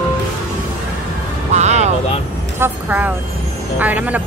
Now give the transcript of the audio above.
Wow. Hold on. Tough crowd. All right, I'm going to